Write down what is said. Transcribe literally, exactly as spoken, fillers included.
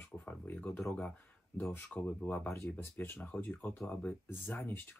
Albo jego droga do szkoły była bardziej bezpieczna. Chodzi o to, aby zanieść